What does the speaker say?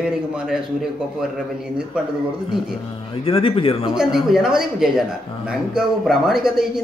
ಮಾರೆ ಸೂರ್ಯ ಕೋಪ ಬಲ್ಲಿ ಪಂಡದು ಕೊರ್ದು ದೀತೀರು. ಇಜ್ಜಿನ ದೀಪುಜೆರ್ ನಮ್ಮ. ದೀಪು ಜನ ದೀಪು ಜನ ನಂಗೆ ಅವು ಪ್ರಾಮಾಣಿಕತೆ.